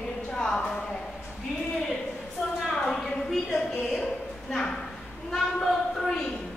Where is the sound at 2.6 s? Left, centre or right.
Centre.